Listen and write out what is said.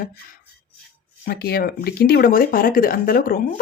இப்படி கிண்டி விடும்போதே பறக்குது. அந்தளவுக்கு ரொம்ப.